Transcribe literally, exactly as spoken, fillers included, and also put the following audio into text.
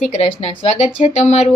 શ્રી કૃષ્ણ. સ્વાગત છે તમારું.